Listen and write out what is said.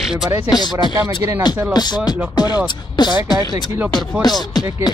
Me parece que por acá me quieren hacer los coros. Sabés que a este gil lo perforo. Es que